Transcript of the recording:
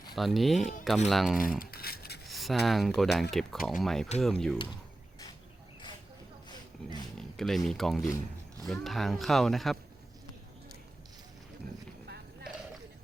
ตอนนี้กำลัง สร้างโกดังเก็บของใหม่เพิ่มอยู่ นี่ก็เลยมีกองดินเป็นทางเข้านะครับ